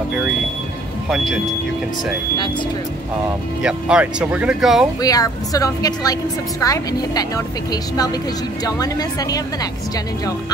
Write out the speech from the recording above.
Very pungent, you can say. That's true. Yep. All right, so we're gonna go. We are. So don't forget to like and subscribe and hit that notification bell because you don't want to miss any of the next Jen and Joe.